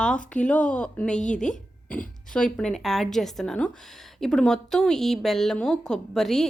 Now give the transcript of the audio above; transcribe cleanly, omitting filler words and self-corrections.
Half kilo నెయ్యి ఇది. So ఇప్పుడు నేను యాడ్ చేస్తున్నాను. ఇప్పుడు మొత్తం ఈ బెల్లము, కొబ్బరి,